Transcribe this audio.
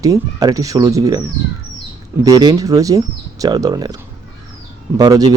আর একটি 16 GB RAM. Variant রয়েছে চার ধরনের: 12 জিবি।